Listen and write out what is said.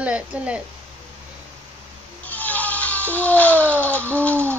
طلع طلع. Wow, boom.